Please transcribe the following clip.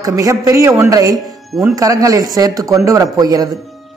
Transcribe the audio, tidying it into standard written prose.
மிகப்பெரிய ஒன்றை உன் கரங்களில் சேர்த்து கொண்டு வரப்போகிறது.